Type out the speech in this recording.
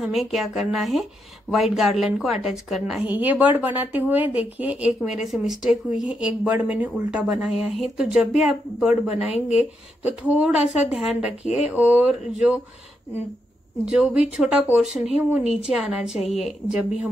हमें क्या करना है, व्हाइट गार्लैंड को अटैच करना है। ये बर्ड बनाते हुए देखिए एक मेरे से मिस्टेक हुई है, एक बर्ड मैंने उल्टा बनाया है। तो जब भी आप बर्ड बनाएंगे तो थोड़ा सा ध्यान रखिए और जो भी छोटा पोर्शन है वो नीचे आना चाहिए जब भी हम।